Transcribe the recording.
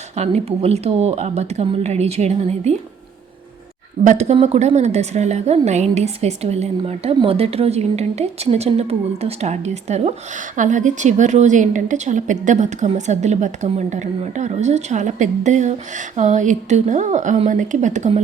అన్ని పువ్వులతో ఆ బతుకమ్మలు రెడీ చేయడం అనేది. బతుకమ్మ కూడా మన దసరాలాగా 9 డేస్ ఫెస్టివల్ అనమాట. మొదటి రోజు ఏంటంటే చిన్న చిన్న పువ్వులతో స్టార్ట్ చేస్తారు. అలాగే చివరి రోజు ఏంటంటే చాలా పెద్ద బతుకమ్మ, సద్దుల బతుకమ్మ అంటారు అనమాట. ఆ రోజు చాలా పెద్ద ఎత్తున మనకి బతుకమ్మలు.